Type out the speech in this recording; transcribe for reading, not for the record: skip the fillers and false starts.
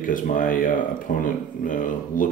Because my opponent looks